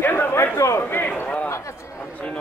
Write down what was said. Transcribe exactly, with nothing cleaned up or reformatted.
Héctor.